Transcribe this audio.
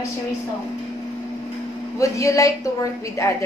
Nursery song. Would you like to work with others?